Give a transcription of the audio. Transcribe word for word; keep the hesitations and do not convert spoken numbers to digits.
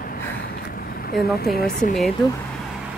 Eu não tenho esse medo.